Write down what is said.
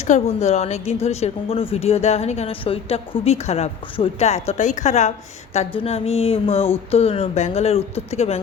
নমস্কার বন্ধুরা, অনেক দিন ধরে সেরকম কোনো ভিডিও দেওয়া হয়নি, কেন শরীরটা খুবই খারাপ। শরীরটা এতটাই খারাপ, তার জন্য আমি উত্তর বেঙ্গলের উত্তর থেকে।